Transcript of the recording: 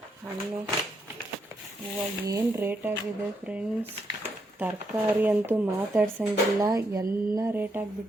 ಹಣ್ಣು, ಹೂವು ಏನು ರೇಟಾಗಿದೆ ಫ್ರೆಂಡ್ಸ್. ತರಕಾರಿ ಅಂತೂ ಮಾತಾಡ್ಸೋಂಗಿಲ್ಲ, ಎಲ್ಲ ರೇಟಾಗಿಬಿಟ್ಟಿದೆ.